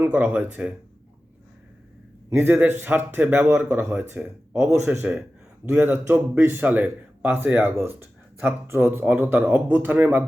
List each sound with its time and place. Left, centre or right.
0.0 s speech: centre
2.3 s speech: right
4.5 s speech: right
4.9 s speech: right